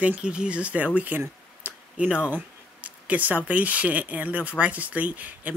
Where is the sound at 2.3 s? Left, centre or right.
Right.